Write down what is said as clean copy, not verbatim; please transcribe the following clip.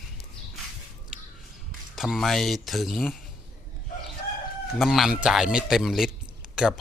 ทำไมถึง น้ำมันจ่ายไม่เต็มลิตรก็